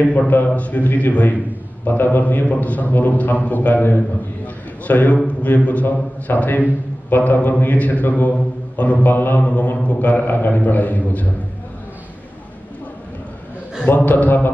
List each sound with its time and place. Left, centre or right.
0.6 s a man's voice: left
9.4 s mantra: left
9.8 s a man's voice: left
13.8 s a man's voice: left